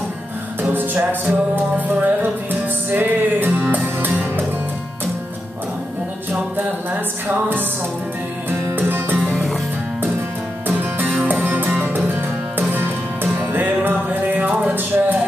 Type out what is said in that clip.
Those tracks go on forever, people say. But I'm gonna jump that last car someday. I leave my penny on the track.